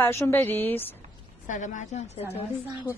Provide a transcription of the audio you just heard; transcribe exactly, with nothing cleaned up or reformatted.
براشون بریز. سلام مرجان، چطوری؟